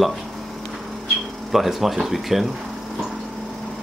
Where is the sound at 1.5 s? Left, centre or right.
Centre.